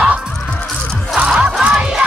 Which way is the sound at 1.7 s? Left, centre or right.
Centre.